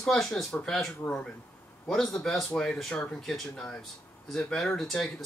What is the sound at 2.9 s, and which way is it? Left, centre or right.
Speech, centre.